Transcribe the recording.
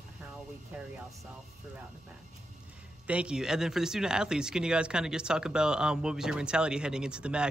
how we carry ourselves throughout the match. Thank you. And then for the student athletes, can you guys kind of just talk about what was your mentality heading into the match?